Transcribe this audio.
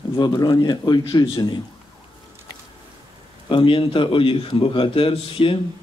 W obronie ojczyzny. Pamięta o ich bohaterstwie.